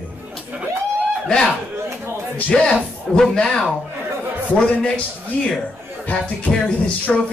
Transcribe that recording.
Now, Jeff will now, for the next year, have to carry this trophy.